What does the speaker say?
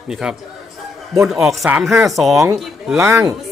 นี่ครับ บนออก 352 ล่าง